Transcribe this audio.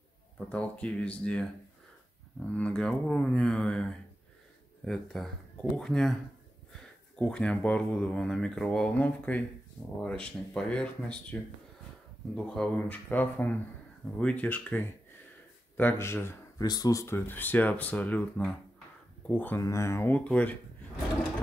Потолки везде многоуровневые. Это кухня. Кухня оборудована микроволновкой, варочной поверхностью, духовым шкафом, вытяжкой. Также присутствует вся абсолютно кухонная утварь.